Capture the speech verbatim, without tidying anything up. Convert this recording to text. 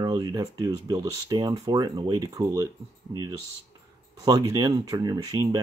All you'd have to do is build a stand for it and a way to cool it. You just plug it in, turn your machine back.